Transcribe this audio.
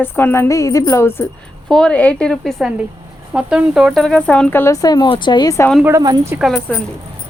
చేసుకోండి. ఇది blouse. 480 rupees అండి. మొత్తం టోటల్గా సెవెన్ కలర్స్ ఏమో వచ్చాయి. సెవెన్ కూడా మంచి కలర్స్ అండి.